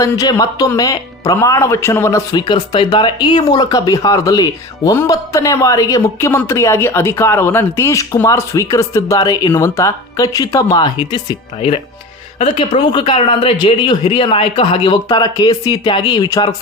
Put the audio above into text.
ಸಂಜೆ ಮತ್ತೊಮ್ಮೆ ಪ್ರಮಾಣ ವಚನವನ್ನು ಸ್ವೀಕರಿಸ್ತಾ ಇದ್ದಾರೆ. ಈ ಮೂಲಕ ಬಿಹಾರದಲ್ಲಿ 9ನೇ ಬಾರಿಗೆ ಮುಖ್ಯಮಂತ್ರಿಯಾಗಿ ಅಧಿಕಾರವನ್ನು ನಿತೀಶ್ ಕುಮಾರ್ ಸ್ವೀಕರಿಸುತ್ತಿದ್ದಾರೆ ಎನ್ನುವಂತ ಖಚಿತ ಮಾಹಿತಿ ಸಿಗ್ತಾ ಇದೆ. ಅದಕ್ಕೆ ಪ್ರಮುಖ ಕಾರಣ ಅಂದ್ರೆ ಜೆಡಿಯು ಹಿರಿಯ ನಾಯಕ ಹಾಗೆ ವಕ್ತಾರ ಕೆಸಿ ತ್ಯಾಗಿ ಈ ವಿಚಾರಕ್ಕೆ.